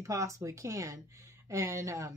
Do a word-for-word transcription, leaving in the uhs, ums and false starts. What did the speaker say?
Possibly can. And um,